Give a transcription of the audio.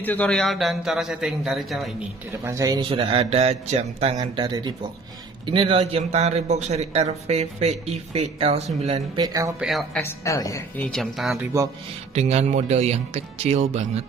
Tutorial dan cara setting dari channel ini. Di depan saya ini sudah ada jam tangan dari Reebok. Ini adalah jam tangan Reebok seri RVVIVL9 PLPLSL ya. Ini jam tangan Reebok dengan model yang kecil banget.